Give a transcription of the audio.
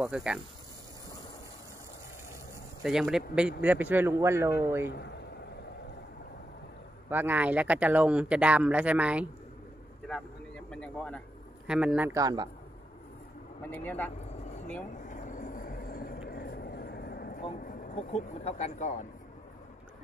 คือกัน แต่ยังไม่ได้ไปช่วยลุงอ้วนเลย ว่าไงแล้วก็จะลงจะดำแล้วใช่ไหม จะดำมันยังบ่นะ ให้มันนั่นก่อนบอก มันยังเหนียวนะ เหนียว ต้องคลุกๆ มันเข้ากันก่อน